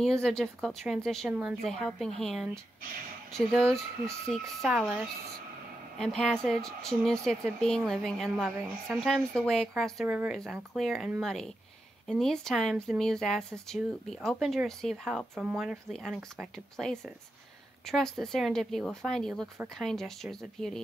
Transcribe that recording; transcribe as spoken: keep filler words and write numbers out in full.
Muse of Difficult Transition lends a helping hand to those who seek solace and passage to new states of being, living, and loving. Sometimes the way across the river is unclear and muddy. In these times, the Muse asks us to be open to receive help from wonderfully unexpected places. Trust that serendipity will find you. Look for kind gestures of beauty.